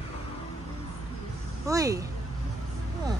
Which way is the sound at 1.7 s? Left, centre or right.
Centre.